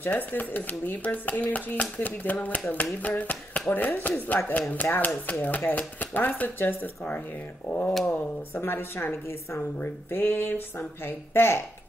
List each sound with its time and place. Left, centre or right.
0.0 s a woman's voice: left